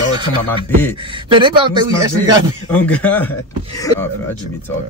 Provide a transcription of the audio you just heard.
Oh, talking about my bitch. But they probably think we actually got. Oh God. I just be talking.